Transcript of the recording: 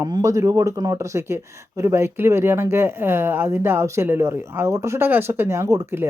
50 രൂപ കൊടുക്കണം ഓട്ടോറിക്ഷയ്ക്ക്. ഒരു ബൈക്കിൽ വരികയാണെങ്കിൽ അതിന്റെ ആവശ്യമില്ലല്ലോ പറയും. ആ ഓട്ടോറിക്ഷയുടെ കാശൊക്കെ ഞാൻ കൊടുക്കില്ലേ.